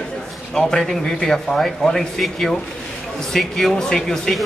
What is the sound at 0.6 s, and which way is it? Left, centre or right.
A man's voice, centre.